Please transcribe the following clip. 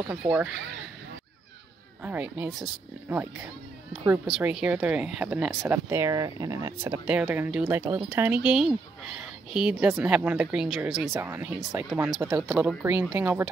Looking for. All right, Maze's like group is right here. They have a net set up there and a net set up there. They're going to do like a little tiny game. He doesn't have one of the green jerseys on. He's like the ones without the little green thing over top.